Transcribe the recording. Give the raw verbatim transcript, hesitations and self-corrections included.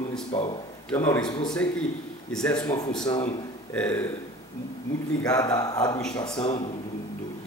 Municipal. Zé Maurício, você que exerce uma função é, muito ligada à administração do, do, do,